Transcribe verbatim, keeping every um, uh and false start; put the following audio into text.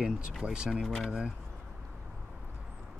Into place anywhere there.